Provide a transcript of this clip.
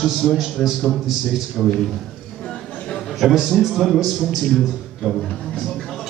Schon so einen Stress gehabt, das seht's, glaube ich, nicht. Aber sonst hat alles funktioniert, glaube ich.